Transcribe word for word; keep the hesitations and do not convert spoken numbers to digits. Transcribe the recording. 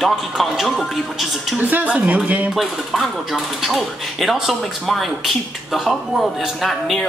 Donkey Kong Jungle Beat, which is a two D Is this a new game? Play with a bongo drum controller. It also makes Mario cute. The hub world is not nearly